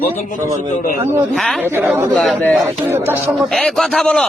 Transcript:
হ্যাঁ, এই কথা বলো।